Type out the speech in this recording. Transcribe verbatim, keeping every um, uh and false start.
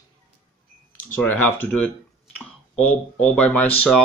Sorry, I have to do it all, all by myself.